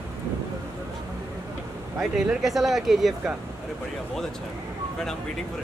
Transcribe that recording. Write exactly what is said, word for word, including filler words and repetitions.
भाई ट्रेलर कैसा लगा के जी एफ का? अरे बढ़िया, बहुत अच्छा है। In fact I am waiting for.